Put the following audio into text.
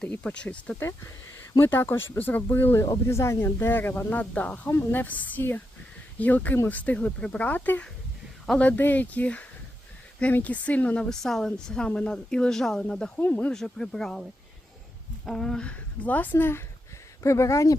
І почистити. Ми також зробили обрізання дерева над дахом. Не всі гілки ми встигли прибрати, але деякі, прям які сильно нависали саме і лежали на даху, ми вже прибрали. Власне, прибирання.